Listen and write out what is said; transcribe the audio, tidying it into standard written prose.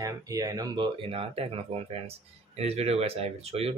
IMEI number in our Tecno phone friends. In this video guys, I will show you.